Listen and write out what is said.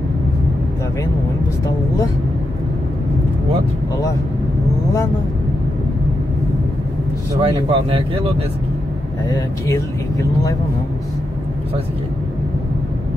Tá vendo? O ônibus tá lá. O outro? Olha lá. Lá na... Você vai em qual? Né? Aquele ou nesse aqui? É, aquele não leva não, moço. Só esse aqui.